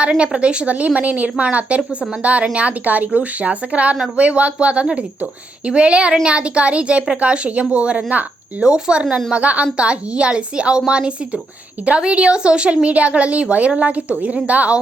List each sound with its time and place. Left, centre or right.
0.2 s speech: right
9.3 s speech: right